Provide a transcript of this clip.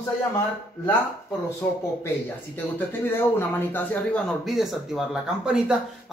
A llamar la prosopopeya. Si te gustó este video, una manita hacia arriba, no olvides activar la campanita.